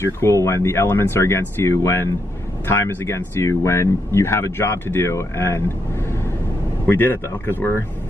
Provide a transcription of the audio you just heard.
Your cool when the elements are against you, when time is against you, when you have a job to do. And we did it though, because we're